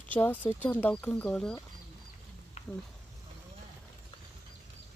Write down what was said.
Cho sự cho đầu cưng gọi nữa.